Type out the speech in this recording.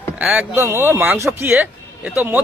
একদম। ও মাংস কি এ তো।